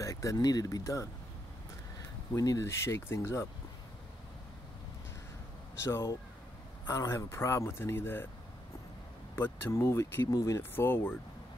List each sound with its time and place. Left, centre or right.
0.0 s speech: left
2.3 s speech: left
5.9 s speech: left
9.3 s speech: left
10.2 s speech: left
10.6 s speech: left